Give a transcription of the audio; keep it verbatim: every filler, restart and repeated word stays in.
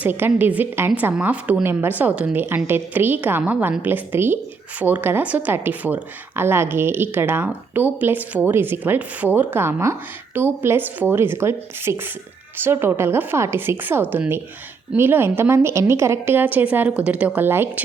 Second digit and sum of two numbers అవుతుంది. అంటే three comma one plus three four కదా, so thirty four. అలాగే ఇక్కడ two plus four is equal four comma two plus four is equal six. So టోటల్గా forty six అవుతుంది. మీలో ఎంతమంది ఎన్ని కరెక్ట్గా చేశారు? కుదిరితే ఒక లైక్.